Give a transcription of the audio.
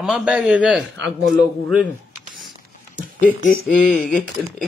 Ma bẹghe ghẹ agbọn lọghe urre mwẹ.